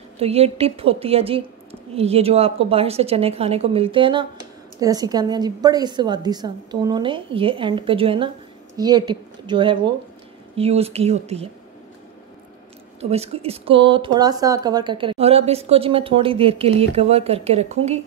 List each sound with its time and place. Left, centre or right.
0.2 s a woman's voice: right
13.0 s a woman's voice: right